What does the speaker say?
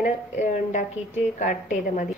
ഉണ്ടാക്കിയിട്ട് കട്ട് ചെയ്താൽ മതി.